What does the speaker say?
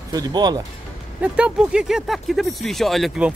Show de bola? Então por que que tá aqui da Mitsubishi? Olha que vamos.